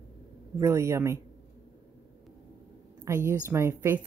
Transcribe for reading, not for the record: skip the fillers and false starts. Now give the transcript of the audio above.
Really yummy. I used my Faith.